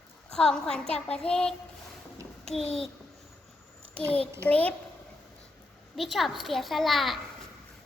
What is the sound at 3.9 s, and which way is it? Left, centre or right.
Speech, centre.